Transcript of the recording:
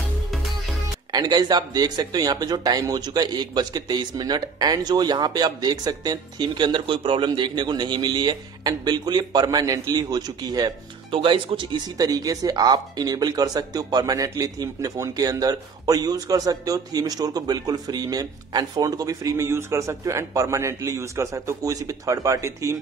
And guys आप देख सकते हो यहाँ पे जो टाइम हो चुका है 1:23। एंड जो यहाँ पे आप देख सकते हैं थीम के अंदर कोई प्रॉब्लम देखने को नहीं मिली है एंड बिल्कुल ये परमानेंटली हो चुकी है। तो गाइज कुछ इसी तरीके से आप इनेबल कर सकते हो परमानेंटली थीम अपने फोन के अंदर और यूज कर सकते हो थीम स्टोर को बिल्कुल फ्री में एंड फॉन्ट को भी फ्री में यूज कर सकते हो and permanently use कर सकते हो कोई सी भी third party theme.